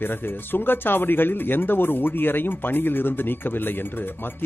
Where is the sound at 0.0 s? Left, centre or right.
Left.